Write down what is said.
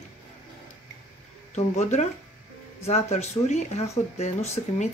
توم بودرة، زعتر سوري. هاخد نص كمية.